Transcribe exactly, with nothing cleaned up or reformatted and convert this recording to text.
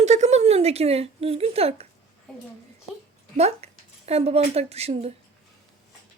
Takamadın öndekini. Düzgün tak. Hangi öndeki? Bak. Ben baban taktı şimdi.